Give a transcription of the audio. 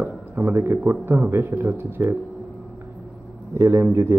আমাদেরকে করতে হবে সেটা হচ্ছে যে এলএম যদি